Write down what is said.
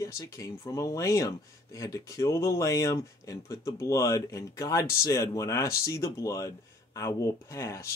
Yes, it came from a lamb. They had to kill the lamb and put the blood, and God said, when I see the blood, I will pass.